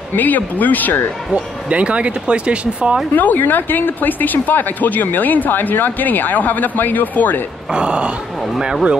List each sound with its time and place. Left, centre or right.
0.1 s speech: left
1.3 s speech: right
3.2 s speech: left
7.7 s speech: right